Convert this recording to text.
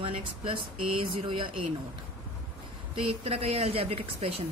X plus a0 या ए not. तो ये एक तरह का ये अलजेब्रिक एक्सप्रेशन।